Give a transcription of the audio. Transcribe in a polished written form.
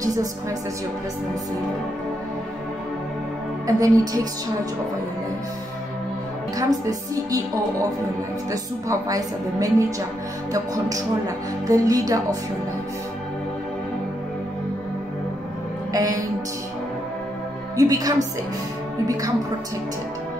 Jesus Christ as your personal savior. And then he takes charge over your life. He becomes the CEO of your life, the supervisor, the manager, the controller, the leader of your life. And you become safe, you become protected.